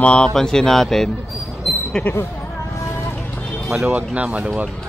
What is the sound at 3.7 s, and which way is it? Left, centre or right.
Speech, centre.